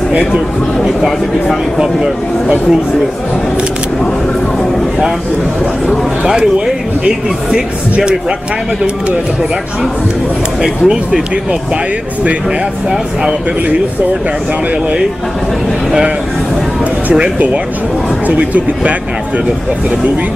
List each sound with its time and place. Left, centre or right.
0.7 s speech: centre
7.9 s speech: centre
10.6 s speech: centre
17.1 s speech: right